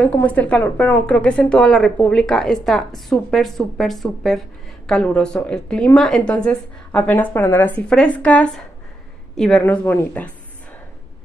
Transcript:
Cómo está el calor, pero creo que es en toda la República. Está súper, súper, súper caluroso el clima. Entonces, apenas para andar así frescas y vernos bonitas.